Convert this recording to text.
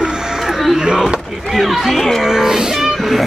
No chickens here.